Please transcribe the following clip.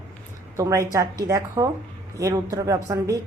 তোমরা এই চারটি দেখো, এর উত্তর হবে অপশান বি।